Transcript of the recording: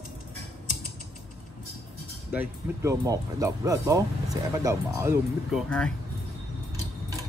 Đây, micro 1 hoạt động rất là tốt, sẽ bắt đầu mở luôn micro 2.